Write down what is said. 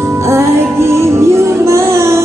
I give you my.